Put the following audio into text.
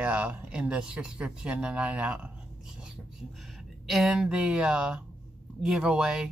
In the subscription, and I now subscription in the giveaway.